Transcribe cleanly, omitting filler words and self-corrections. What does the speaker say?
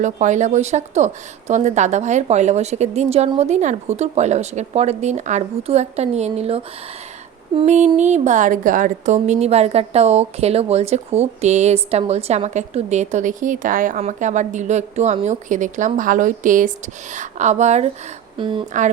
পয়লা বৈশাখ তো তোমাদের দাদা ভাইয়ের পয়লা বৈশাখের দিন জন্মদিন, আর ভুতুর পয়লা বৈশাখের পরের দিন। আর ভুতু একটা নিয়ে নিল মিনি বার্গার। তো মিনি বার্গারটা ও খেলো, বলছে খুব টেস্ট। আমি বলছি আমাকে একটু দে তো দেখি, তাই আমাকে আবার দিল একটু, আমিও খেয়ে দেখলাম ভালোই টেস্ট। আবার আর।